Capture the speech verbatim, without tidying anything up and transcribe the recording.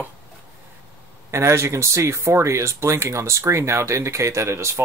And as you can see, forty is blinking on the screen now to indicate that it is faulty.